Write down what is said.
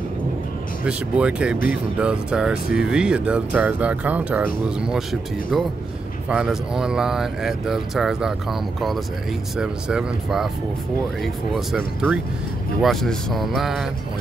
This your boy KB from Dubs and Tires TV at dubsandtires.com. Tires, wheels, and more shipped to your door. Find us online at dubsandtires.com or call us at 877-544-8473. If you're watching this online on